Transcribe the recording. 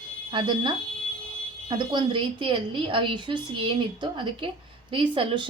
ಅದನ್ನು ಅದಕ್ಕೊಂದು ರೀತಿಯಲ್ಲಿ ಆ ಇಶ್ಯೂಸ್ ಏನಿತ್ತು ಅದಕ್ಕೆ ರೀಸೊಲ್ಯೂಷನ್.